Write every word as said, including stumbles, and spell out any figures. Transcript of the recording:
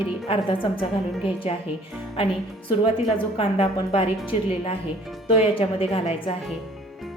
अर्धा चमचा घालून घ्यायची आहे आणि सुरुवातीला जो कांदा आपण बारीक चिरलेला आहे तो याच्यामध्ये घालायचा आहे.